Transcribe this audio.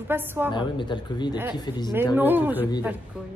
Pas ce soir. Bah oui, mais t'as le Covid et qui fait des interviews Mais non, j'ai avec le Covid? pas le Covid.